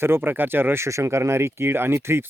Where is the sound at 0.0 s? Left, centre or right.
Right.